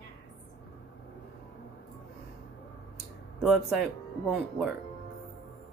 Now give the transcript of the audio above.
The website won't work.